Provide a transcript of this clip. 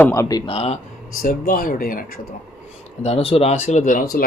அப்படின்னா செவ்வாயுடைய நட்சத்திரம். தனுசு ராசியில் தனுசு.